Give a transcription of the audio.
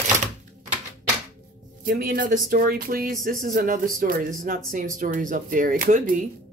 Give me another story, please. This is another story. This is not the same story as up there. It could be.